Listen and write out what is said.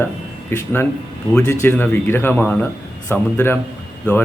കൃഷ്ണൻ പൂജിച്ചിരുന്ന വിഗ്രഹമാണ് സമുദ്രം.